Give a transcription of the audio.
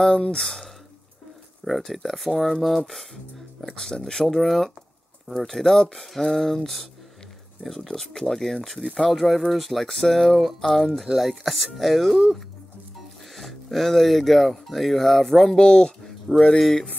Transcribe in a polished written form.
And rotate that forearm up, extend the shoulder out, rotate up, and these will just plug into the Piledrivers like so, and like so. And there you go. There you have Rumble ready